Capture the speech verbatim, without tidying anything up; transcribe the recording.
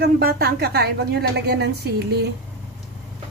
Ang bata ang kakain, huwag nyo lalagyan ng sili.